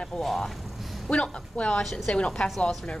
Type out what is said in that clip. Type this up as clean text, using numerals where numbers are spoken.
Of a law. We don't, well, I shouldn't say we don't pass laws for no